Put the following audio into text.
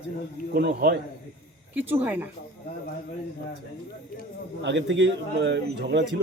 কোনো হয়? কিছু হয় না। আগে থেকে ঝগড়া ছিল?